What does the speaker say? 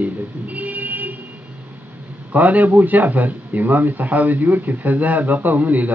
Eyledi. Kâle Ebu Cafer, İmam-ı Tahavi diyor ki fezehebe kavmun ila.